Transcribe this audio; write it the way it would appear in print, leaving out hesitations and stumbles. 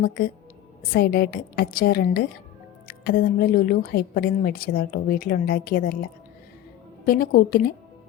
നമുക്ക് സൈഡായിട്ട് അച്ചാറുണ്ട്. അത് നമ്മൾ ലുലു ഹൈപ്പറിൽ നിന്ന് മേടിച്ചതാട്ടോ, വീട്ടിലുണ്ടാക്കിയതല്ല. പിന്നെ കൂട്ടിന്